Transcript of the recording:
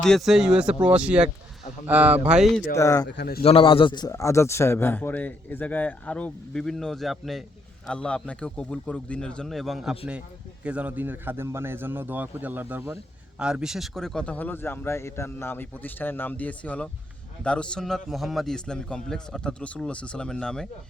দিয়েছে ইউএসএ প্রবাসী এক ভাই, জনাব আজাদ সাহেব। হ্যাঁ। তারপরে এ জায়গায় আরো বিভিন্ন যে আপনি আল্লাহ আপনাকেও কবুল করুক দিনের জন্য এবং আপনি কে যেন দিনের খাদেম বানায় এজন্য দোয়া করি আল্লাহর দরবারে। আর বিশেষ করে কথা হলো যে আমরা এটার নাম, এই প্রতিষ্ঠানের নাম দিয়েছি হলো দারুস সুন্নাত মোহাম্মদী ইসলামী কমপ্লেক্স, অর্থাৎ রাসূলুল্লাহ সাল্লাল্লাহু আলাইহি ওয়াসাল্লামের নামে।